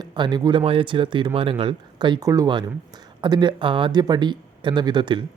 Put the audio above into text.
അനുകൂലമായ ചില തീരുമാനങ്ങൾ കൈക്കൊള്ളുവാനും അതിന്റെ ആദ്യ പടി എന്ന വിധത്തിൽ.